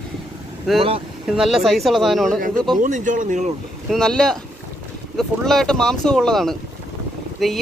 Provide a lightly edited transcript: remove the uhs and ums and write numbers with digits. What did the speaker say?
ഇത് നല്ല സൈസുള്ള സാധനമാണ്. ഇതിപ്പം 3 ഇഞ്ചോളം നീളമുണ്ട്. ഇത് ഫുള്ളായിട്ട് മാംസവും ഉള്ളതാണ്. ഇത് ഈ